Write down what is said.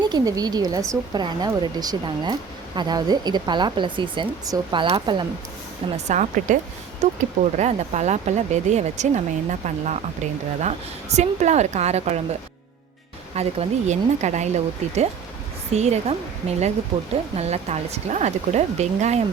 இன்றைக்கி இந்த வீடியோவில் சூப்பரான ஒரு டிஷ்ஷு தாங்க. அதாவது இது பலாப்பழ சீசன். ஸோ பலாப்பழம் நம்ம சாப்பிட்டுட்டு தூக்கி போடுற அந்த பலாப்பழ விதையை வச்சு நம்ம என்ன பண்ணலாம் அப்படின்றதான் சிம்பிளாக ஒரு காரக்குழம்பு. அதுக்கு வந்து எண்ணெய் கடாயில் ஊற்றிட்டு சீரகம் மிளகு போட்டு நல்லா தாளிச்சிக்கலாம். அது கூட வெங்காயம்.